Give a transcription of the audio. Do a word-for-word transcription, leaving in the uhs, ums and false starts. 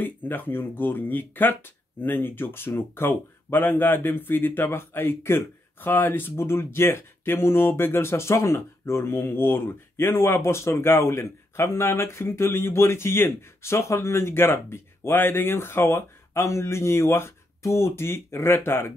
Ndax ñun góor ñi kat nañu jóg sunu kaw. Bala ngaa dem fii di tabax ay kër, xaalis bu dul jeex, te munoo bégal sa soxna, loolu moom wóorul. Yéen waa Boston, gaaw leen. Xam naa nag fi mu toll ñu bëri ci yéen soxla nañ garab bi, waaye da ngeen xaw a am lu ñuy wax tuuti retard.